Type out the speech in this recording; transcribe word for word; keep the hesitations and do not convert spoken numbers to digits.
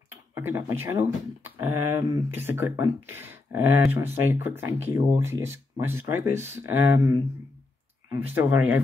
Welcome back to my channel. Um, just a quick one. Uh, I just want to say a quick thank you all to your, my subscribers. Um, I'm still very over.